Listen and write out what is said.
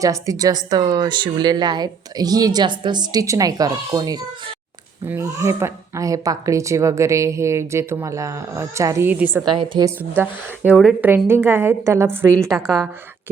जास्तीत जास्त शिवलेल्या आहेत. ही जास्त स्टिच नाही करत कोणी. आणि हे पण आहे पाकळीचे वगैरे. हे जे तुम्हाला चारही दिसत आहेत, हे सुद्धा एवढे ट्रेंडिंग आहेत. त्याला फ्रिल टाका.